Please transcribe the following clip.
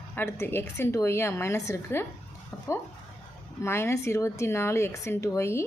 அடுத்து X into ஒய்யா minus இருக்குது. அப்போது minus 24 X into Y.